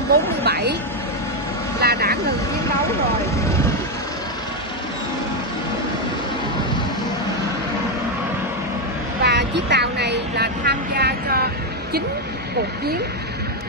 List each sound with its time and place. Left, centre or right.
0.4 s vehicle: right
1.8 s vehicle: right
9.2 s a sound: right